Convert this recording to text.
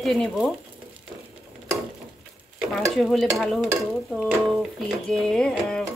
নেব। মাংস হলে ভালো হতো, তো ফ্রিজে।